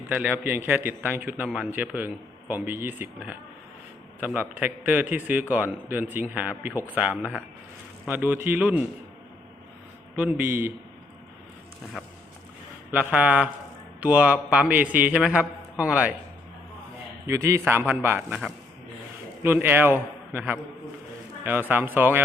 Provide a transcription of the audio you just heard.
ได้แล้วเพียงแค่ติดตั้งชุดน้ำมันเชื้อเพลิงของ B20 นะฮะ สำหรับแทรกเตอร์ที่ซื้อก่อนเดือนสิงหาปี 63 นะฮะ มาดูที่รุ่น B นะครับ ราคาตัวปั๊ม AC ใช่ไหมครับ ห้องอะไร อยู่ที่ 3,000 บาทนะครับ รุ่น L นะครับ L 32 L